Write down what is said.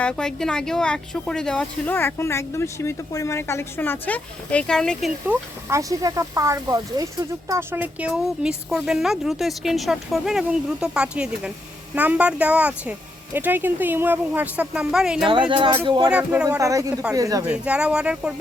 কয়েকদিন আগেও 100 করে দেওয়া ছিল, এখন একদম সীমিত পরিমাণে কালেকশন আছে, এই কারণে কিন্তু 80 টাকা পার গজ। এই সুযোগটা আসলে কেউ মিস করবেন না, দ্রুত স্ক্রিনশট করবেন এবং দ্রুত পাঠিয়ে দিবেন। নাম্বার দেওয়া আছে, এটাই কিন্তু ইমো এবং হোয়াটসঅ্যাপ নাম্বার। এই নাম্বারে যোগাযোগ করে আপনারা অর্ডার করতে পারবেন। যারা অর্ডার করবেন।